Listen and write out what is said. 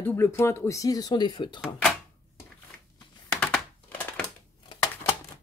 Double pointe aussi, ce sont des feutres.